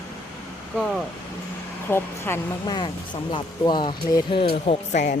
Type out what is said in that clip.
ก็ ครบครันมาก ๆสำหรับตัวเลเทอร์600,000